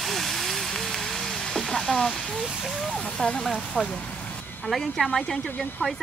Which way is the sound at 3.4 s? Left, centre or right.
Centre.